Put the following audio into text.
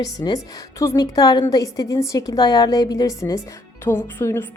Tuz miktarını da istediğiniz şekilde ayarlayabilirsiniz. Tavuk suyunuz